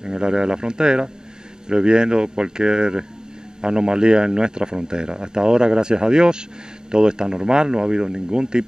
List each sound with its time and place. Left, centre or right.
0.0 s speech: right